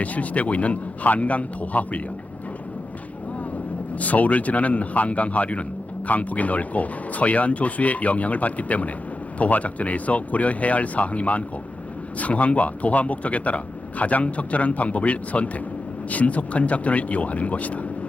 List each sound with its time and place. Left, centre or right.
0.0 s speech: left
3.9 s speech: left